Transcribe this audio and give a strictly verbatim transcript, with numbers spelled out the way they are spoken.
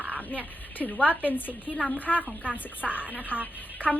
ามเนี่ยถือว่าเป็นสิ่งที่ล้ำค่าของการศึกษานะคะคำ